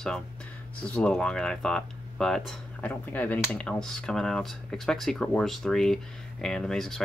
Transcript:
So this is a little longer than I thought, but I don't think I have anything else coming out. Expect Secret Wars 3 and Amazing Spider.